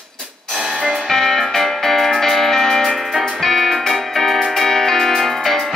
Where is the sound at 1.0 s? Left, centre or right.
Centre.